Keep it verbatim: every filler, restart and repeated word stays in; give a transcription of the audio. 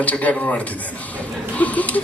ಚಡ್ಡಿ ಹಾಕೊಂಡು ಓಡಾಡ್ತಿದ್ದೆ.